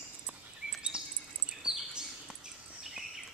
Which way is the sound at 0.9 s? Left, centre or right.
Centre.